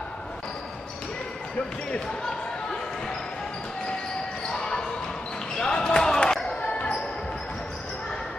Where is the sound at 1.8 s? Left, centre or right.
Centre.